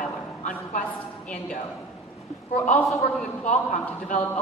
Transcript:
On Quest and Go. We're also working with Qualcomm to develop a